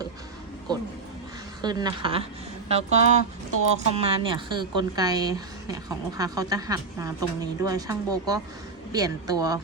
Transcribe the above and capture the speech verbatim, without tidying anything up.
กด ขึ้นนะคะ แล้วก็ตัว Command เนี่ยคือกลไกเนี่ยของลูกค้าเขาจะหักมาตรงนี้ด้วย ช่างโบก็เปลี่ยนตัว